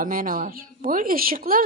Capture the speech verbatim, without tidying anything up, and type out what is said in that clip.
Kamera var. Bu ışıklar.